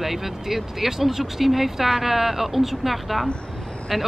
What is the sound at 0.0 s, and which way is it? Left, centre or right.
Speech, centre.